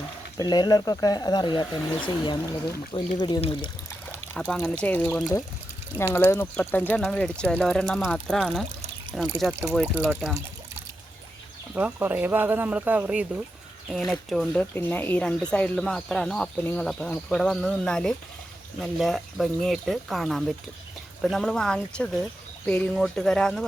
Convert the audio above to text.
പിള്ളേരുള്ളവർക്കൊക്കെ അതറിയാം എങ്ങനെ ചെയ്യാന്നുള്ളത്, നമുക്ക് വലിയ പിടിയൊന്നുമില്ല. അപ്പോൾ അങ്ങനെ ചെയ്തുകൊണ്ട് ഞങ്ങൾ 35 എണ്ണം മേടിച്ചു. അതിലൊരെണ്ണം മാത്രമാണ് നമുക്ക് ചത്തുപോയിട്ടുള്ളൂ കേട്ടോ. അപ്പോൾ കുറേ ഭാഗം നമ്മൾ കവർ ചെയ്തു ഈ നെറ്റ് കൊണ്ട്. പിന്നെ ഈ രണ്ട് സൈഡിൽ മാത്രമാണ് ഓപ്പണിങ് ഉള്ളത്. അപ്പോൾ നമുക്കിവിടെ വന്ന് നിന്നാൽ നല്ല ഭംഗിയായിട്ട് കാണാൻ പറ്റും. അപ്പോൾ നമ്മൾ വാങ്ങിച്ചത് പെരിങ്ങോട്ടുകര എന്ന്.